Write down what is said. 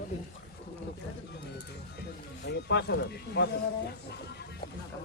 5,000, 5,000।